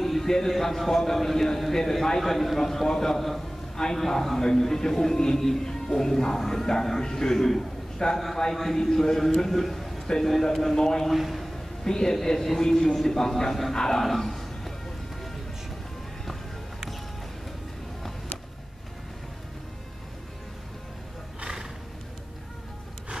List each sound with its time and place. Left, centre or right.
0.0 s a sound: centre
0.5 s speech: centre
3.7 s a man's voice: centre
7.3 s speech: centre
8.0 s a man's voice: left; by 10.9 s centre
11.1 s a man's voice: centre
11.5 s a man's voice: centre
12.4 s a man's voice: centre
14.0 s a sound: centre